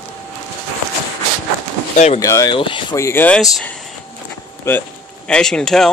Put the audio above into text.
There we go for you guys. But as you can tell,